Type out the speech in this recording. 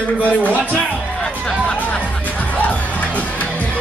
Everybody, watch out!